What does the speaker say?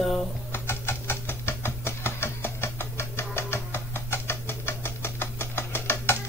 So.